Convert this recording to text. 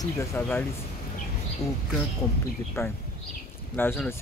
Dans sa valise, aucun complet d'épargne. L'argent.